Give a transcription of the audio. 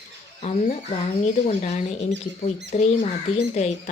അന്ന് വാങ്ങിയത് കൊണ്ടാണ് എനിക്കിപ്പോൾ ഇത്രയും അധികം.